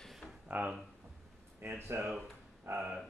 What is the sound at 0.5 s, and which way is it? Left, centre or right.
Speech, right.